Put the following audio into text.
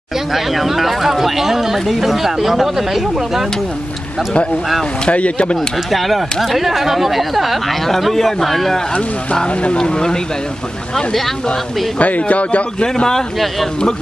Khỏe mà đi bên trạm ồn ào. Hay giờ cho mình cha đó. À, bây giờ nói là ăn tạm đi về. Không để ăn đồ ăn biển. Hey, cho mực lên mà. Mực.